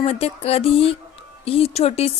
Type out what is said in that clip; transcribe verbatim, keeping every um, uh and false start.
मध्ये कधीही ही छोटी.